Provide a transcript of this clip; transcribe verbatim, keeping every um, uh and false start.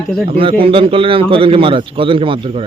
আপনারা কোন দান করলেন এবং কজনকে মারা হচ্ছে, কজনকে মারধর করা?